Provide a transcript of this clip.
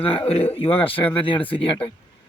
ഒരു യുവ കർഷകൻ തന്നെയാണ് സുനിയേട്ടൻ.